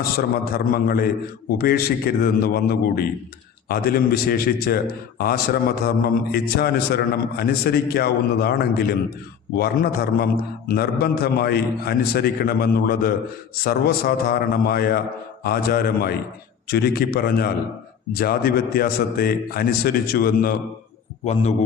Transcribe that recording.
വർണ്ണാശ്രമധർമ്മങ്ങളെ ഉപേക്ഷിക്കരുതെന്ന് വന്നുകൂടി. അതിലും വിശേഷിച്ച് ആശ്രമധർമ്മം ഇച്ഛാനുസരണം അനുസരിക്കാവുന്നതാണെങ്കിലും വർണ്ണധർമ്മം നിർബന്ധമായി അനുസരിക്കണമെന്നുള്ളത് സർവസാധാരണമായ ആചാരമായി. ചുരുക്കിപ്പറഞ്ഞാൽ ജാതി വ്യത്യാസത്തെ അനുസരിച്ചുവെന്ന് വന്നുകൂടി.